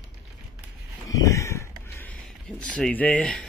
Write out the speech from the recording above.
You can see there.